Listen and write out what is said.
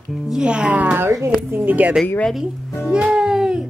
Yeah, we're going to sing together. You ready? Yay!